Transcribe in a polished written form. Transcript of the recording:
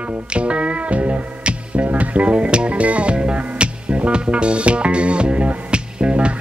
(no speech)